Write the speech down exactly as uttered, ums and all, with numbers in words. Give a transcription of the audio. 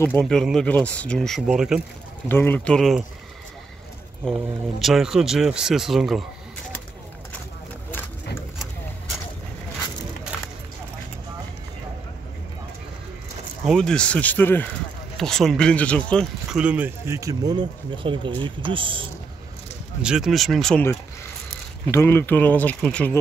Бамперинде бир аз жумушу бар экен. Дөңгөлөктөрү жайкы же все сезонго. Audi S четыре токсон биринчи жылкы, көлөмү эки моно, механика эки жүз жетимиш миң сом дейт. Дөңгөлөктөрү азыркы учурда.